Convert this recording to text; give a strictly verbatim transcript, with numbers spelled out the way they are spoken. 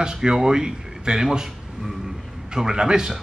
Que hoy tenemos sobre la mesa.